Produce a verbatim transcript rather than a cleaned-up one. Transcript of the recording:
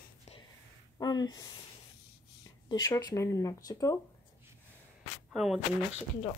Um, the shirt's made in Mexico. I don't want the Mexicans are.